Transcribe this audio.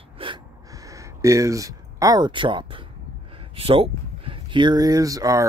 Is our chop. So here is our